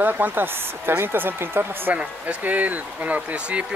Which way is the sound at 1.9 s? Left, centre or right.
Right.